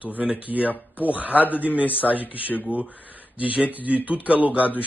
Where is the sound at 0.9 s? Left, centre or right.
Right.